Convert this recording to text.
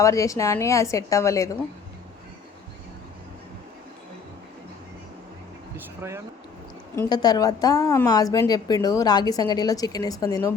Cover చేసినా కానీ అది సెట్ అవ్వలేదు. ఇంకా తర్వాత మా హస్బెండ్ చెప్పిండు, రాగి సంగటిలో చికెన్ వేసుకొని తిను.